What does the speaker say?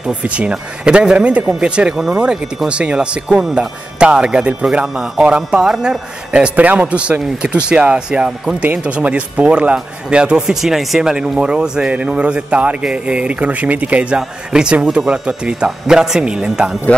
Tua officina. Ed è veramente con piacere e con onore che ti consegno la seconda targa del programma Oram Partner. Speriamo che tu sia contento, insomma, di esporla nella tua officina insieme alle numerose targhe e riconoscimenti che hai già ricevuto con la tua attività. Grazie mille intanto.